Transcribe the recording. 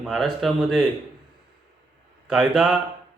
महाराष्ट्रामध्ये कायदा.